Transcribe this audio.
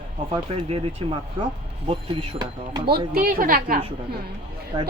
Offer price দিয়ে দিচ্ছি মাত্র 3200 টাকা। 3200 টাকা। 3200 টাকা। তাই।